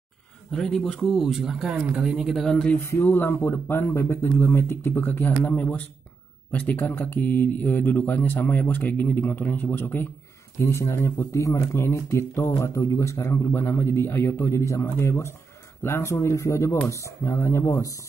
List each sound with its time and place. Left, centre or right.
0.5 s speech: centre
2.8 s speech: left